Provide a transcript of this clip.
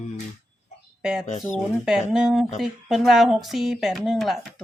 80 81 ที่เพิ่นว่า 64 81 ล่ะ